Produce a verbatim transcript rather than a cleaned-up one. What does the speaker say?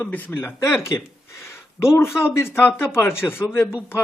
Bismillah. Der ki doğrusal bir tahta parçası ve bu